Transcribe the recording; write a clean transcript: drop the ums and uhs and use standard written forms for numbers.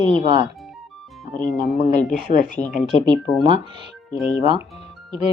எறிவார். அவரை நம்புங்கள், விசுவசியுங்கள். ஜெபிப்போமா? இறைவா, இவர்.